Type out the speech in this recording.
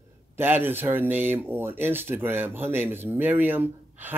That is her name on Instagram. Her name is Miriam.